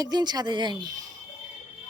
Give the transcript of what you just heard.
একদিন ছাদে যাইনি।